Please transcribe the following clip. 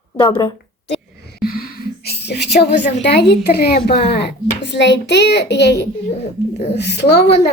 Добре. В цьому завданні треба знайти слово на